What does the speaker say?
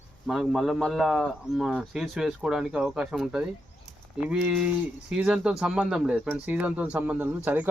మనకు మళ్ళీ మళ్ళా సీడ్స్ వేసుకోవడానికి అవకాశం ఉంటుంది. ఇవి సీజన్తో సంబంధం లేదు ఫ్రెండ్స్, సీజన్తో సంబంధం లేదు. చలికాలం.